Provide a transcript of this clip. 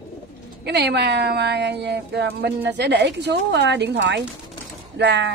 Cái này mà mình sẽ để cái số điện thoại là.